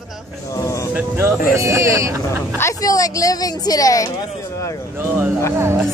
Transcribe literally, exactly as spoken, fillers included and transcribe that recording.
No. Sí. I feel like living today. No, no.